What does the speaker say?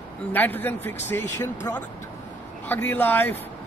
Nitrogen fixation product, AgriLife.